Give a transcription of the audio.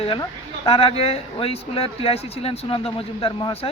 গেল। তার আগে ওই স্কুলের টিআইসি ছিলেন সুনন্দ মজুমদার মহাশয়।